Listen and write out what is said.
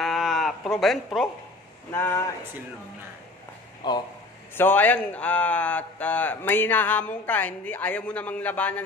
Pro ba yun? Pro? Na Silom na. Oh. So ayun, at may hinahamon ka, hindi ayaw mo namang labanan.